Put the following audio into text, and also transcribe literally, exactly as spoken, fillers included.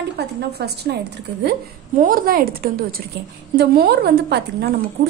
பார்த்தீங்கன்னா ஃபர்ஸ்ட் நான் எடுத்துருக்கிறது மோர் தான் எடுத்துகிட்டு வந்து வச்சுருக்கேன். இந்த மோர் வந்து பார்த்தீங்கன்னா நம்ம குடி